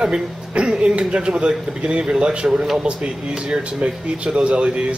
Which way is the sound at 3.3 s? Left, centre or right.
Centre.